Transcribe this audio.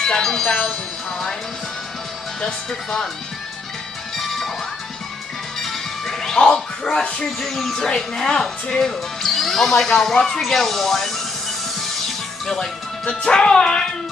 7,000 times. Just for fun. I'll crush your dreams right now, too. Oh my god, watch me get one. Be like, the time!